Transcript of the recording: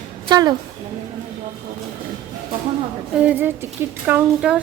চলো। এই যে টিকিট কাউন্টার।